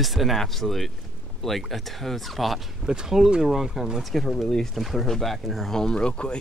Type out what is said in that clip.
Just an absolute, like a toad spot, but totally the wrong time. Let's get her released and put her back in her home real quick.